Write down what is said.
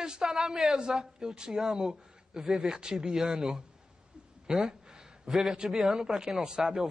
Está na mesa. Eu te amo, Vertibiano. Né? Vertibiano, para quem não sabe, é o